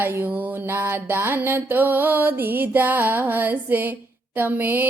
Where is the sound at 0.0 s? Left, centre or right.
Right.